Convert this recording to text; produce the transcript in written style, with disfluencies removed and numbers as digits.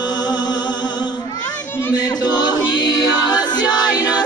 Metohija sjajna.